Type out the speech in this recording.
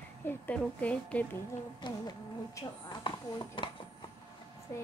Espero que este video tenga mucho apoyo.